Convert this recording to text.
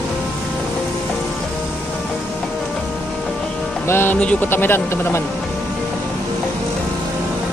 Menuju Kota Medan, teman-teman.